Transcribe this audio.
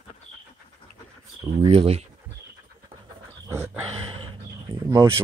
Really? But most